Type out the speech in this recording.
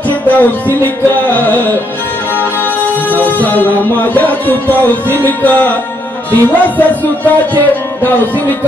धावशील का, नवसाला माझ्या तू पावशील का, दिवस सुखाचे धावशील का.